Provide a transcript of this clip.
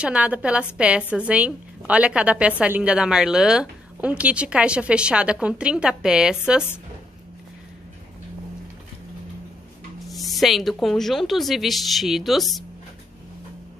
Apaixonada pelas peças, hein? Olha cada peça linda da Marlan. Um kit caixa fechada com 30 peças. Sendo conjuntos e vestidos.